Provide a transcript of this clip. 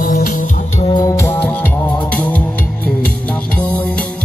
Hát đô quan họ chung tìm làm đôi.